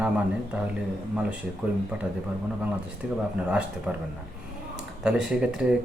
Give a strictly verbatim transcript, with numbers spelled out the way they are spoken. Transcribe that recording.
মানে, তাহলে মালয়েশিয়া কর্মী পাঠাতে পারবো না বাংলাদেশ থেকে, বা আপনারা আসতে পারবেন না। তাহলে সেক্ষেত্রে।